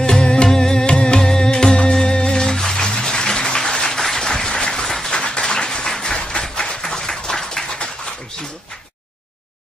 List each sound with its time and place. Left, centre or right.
0.2 s music: left
0.8 s music: left
2.1 s humming: left
2.4 s applause: centre
4.8 s a sound: centre
5.1 s applause: left
5.4 s a sound: left
6.1 s a sound: left
6.5 s clapping: left